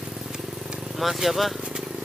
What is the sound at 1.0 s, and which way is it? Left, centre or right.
Speech, centre.